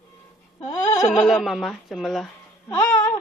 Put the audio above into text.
怎么了，妈妈？怎么了？